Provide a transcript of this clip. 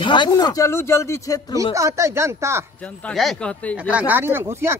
चलू जल्दी क्षेत्र में। की कहतै जनता? जनता की कहतै? एकरा गाड़ी में घुसिया।